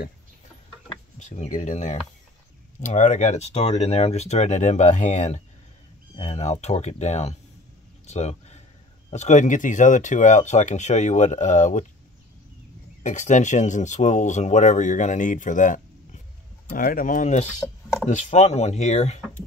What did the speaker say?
Let's see if we can get it in there. All right, I got it started in there. I'm just threading it in by hand, and I'll torque it down. So let's go ahead and get these other two out so I can show you what extensions and swivels and whatever you're going to need for that. All right, I'm on this front one here.